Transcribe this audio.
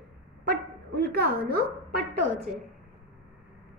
ઉલ્કાઓનો પટ્ટો છે.